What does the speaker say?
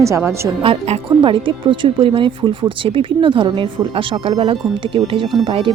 যাওয়ার জন্য। আর এখন বাড়িতে প্রচুর পরিমাণে ফুল ফুটছে, বিভিন্ন ধরনের ফুল। আর সকালবেলা ঘুম থেকে উঠে যখন বাইরে